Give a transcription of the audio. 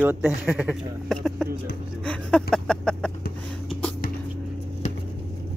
Computer. Computer.